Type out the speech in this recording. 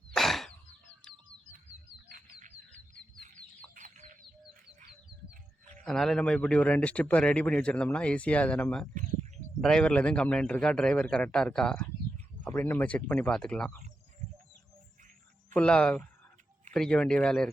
அதனால் நம்ம இப்படி ஒரு ரெண்டு ஸ்ட்ரிப்பை ரெடி பண்ணி வச்சுருந்தோம்னா ஈஸியாக அதை நம்ம டிரைவரில் எதுவும் கம்ப்ளைண்ட் இருக்கா, டிரைவர் கரெக்டாக இருக்கா அப்படின்னு நம்ம செக் பண்ணி பார்த்துக்கலாம். ஃபுல்லாக பிரிக்க வேண்டிய வேலை இருக்குது.